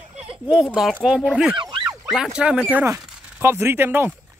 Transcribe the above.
អូដល់កបងប្អូនគ្នាឡានច្រើនមែនទែនបាទខប់សេរីតែម្ដង។